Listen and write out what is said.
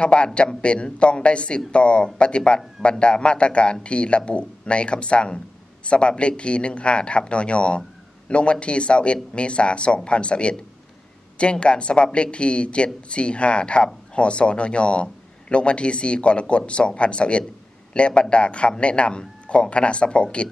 ຖະບານຈຳເປັນຕ້ອງໄດ້ສືບຕໍ່ປະຕິບັດບັນດາມາດຕະການທີ່ລະບຸໃນຄຳສັ່ງສະບັບເລກທີ 15/ນຍ ລົງວັນທີ 21 ເມສາ 2021, ແຈ້ງການສະບັບເລກທີ 745/ຫສນຍ ລົງວັນທີ 4 ກໍລະກົດ 2021 ແລະ ບັນດາຄຳແນະນຳຂອງຄະນະສະເພາະກິດ.